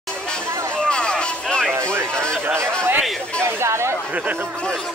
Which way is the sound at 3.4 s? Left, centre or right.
Right.